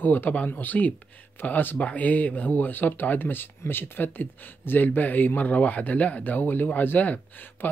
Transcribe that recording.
هو طبعا أصيب، فأصبح إيه، هو إصابته عاد مش اتفتت زي الباقي مرة واحدة، لا ده هو اللي هو عذاب.